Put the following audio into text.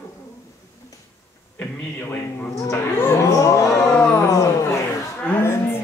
Immediately move to diagonal.